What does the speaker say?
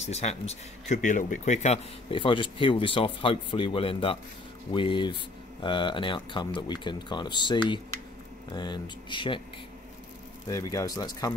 This happens, could be a little bit quicker, but if I just peel this off, hopefully we'll end up with an outcome that we can kind of see and check. There we go, so that's come.